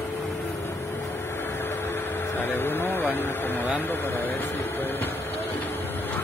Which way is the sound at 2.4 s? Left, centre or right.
Left.